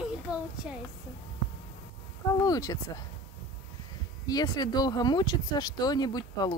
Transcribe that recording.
Не получается. Получится. Если долго мучиться, что-нибудь получится.